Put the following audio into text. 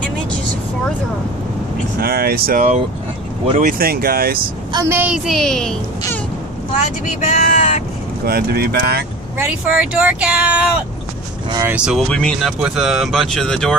Image is farther. All right, so what do we think, guys? Amazing. Glad to be back. Glad to be back. Ready for a dork out. All right, so we'll be meeting up with a bunch of the dorks.